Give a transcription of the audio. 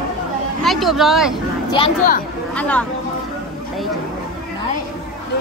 Hai chụp rồi. Chị ăn chưa? Ăn rồi. Đây. Đấy.